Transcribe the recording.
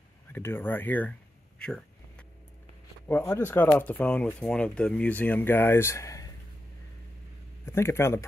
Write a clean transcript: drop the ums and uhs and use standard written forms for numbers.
I could do it right here. Sure. Well, I just got off the phone with one of the museum guys. I think I found the